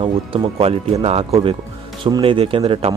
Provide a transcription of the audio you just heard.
ಉತ್ತಮ ಕ್ವಾಲಿಟಿಯನ್ನು ಹಾಕೋಬೇಕು. ಸುಮ್ಮನೆ ಇದು ಏಕೆಂದರೆ.